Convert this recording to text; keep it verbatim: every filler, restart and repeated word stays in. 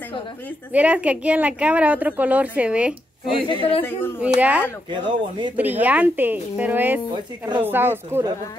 Vieras que aquí en la cámara otro color se ve. Sí. Mira. Quedó bonito. Brillante, pero es rosado oscuro.